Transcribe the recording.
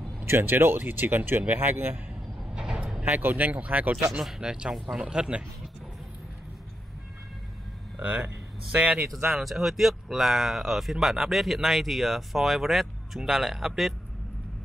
Chuyển chế độ thì chỉ cần chuyển về hai cầu nhanh hoặc hai cầu chậm thôi. Đây, trong khoang nội thất này. Đấy. Xe thì thật ra nó sẽ hơi tiếc là ở phiên bản update hiện nay thì Ford Everest chúng ta lại update.